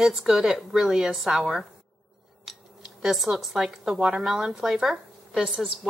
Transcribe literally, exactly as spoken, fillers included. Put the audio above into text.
It's good. It really is sour. This looks like the watermelon flavor. This is